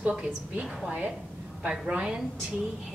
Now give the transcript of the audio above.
Book is Be Quiet by Ryan T.